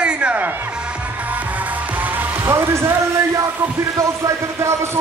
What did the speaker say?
Maar het is Helle Jacobs die de dans leidt en de dames.